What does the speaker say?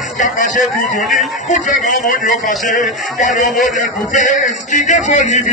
K ap mache toutouni pou fè granmoun yo fache. Gade yon modèl poupe ki gen foli.